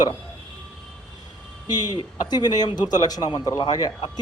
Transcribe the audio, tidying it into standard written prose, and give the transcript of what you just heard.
ಈ ಅತಿ ವಿನಯಂ ಧೂರ್ತ ಲಕ್ಷಣ ಅಂತಾರಲ್ಲ, ಹಾಗೆ ಅತಿ.